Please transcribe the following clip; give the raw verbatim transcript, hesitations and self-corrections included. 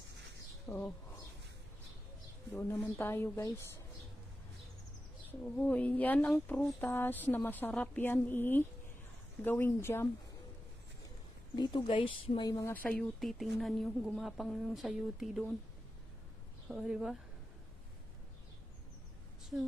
So, doon naman tayo, guys. So, yan ang prutas na masarap yan i gawing jam. Dito, guys, may mga sayuti. Tingnan nyo, gumapang yung sayuti doon. Oh, di ba? So,